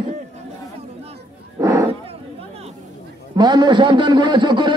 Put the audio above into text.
মানুষ সাবধান, গোড়া চক্করে।